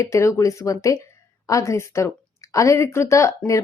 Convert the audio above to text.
ತೆರವುಗೊಳಿಸುವಂತೆ ಆಗ್ರಹಿಸಿದರು. ಅನಧಿಕೃತ.